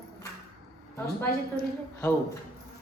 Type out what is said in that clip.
पाऊस पाहिजे तुरीले. हो.